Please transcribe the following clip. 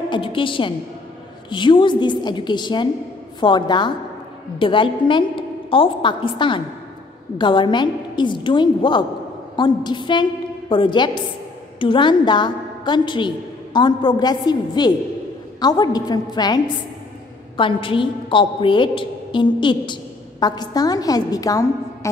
Education. Use this education for the development of Pakistan. Government is doing work on different projects to run the country on progressive way. Our different friends country cooperate in it. Pakistan has become an